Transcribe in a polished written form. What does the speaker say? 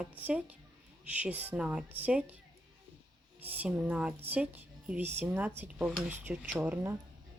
16, 17 і 18 повністю чорна.